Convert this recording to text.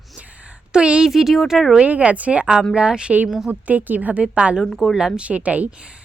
তো এই ভিডিওটা রয়ে গেছে, আমরা সেই মুহূর্তে কিভাবে পালন করলাম সেটাই।